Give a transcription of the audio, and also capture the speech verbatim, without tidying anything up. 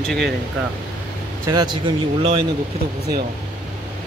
움직여야 되니까 제가 지금 이 올라와 있는 높이도 보세요.